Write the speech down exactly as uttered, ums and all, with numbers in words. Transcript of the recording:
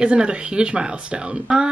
Is another huge milestone.